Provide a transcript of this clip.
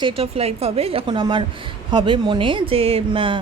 State of life হবে যখন আমার হবে মনে যে।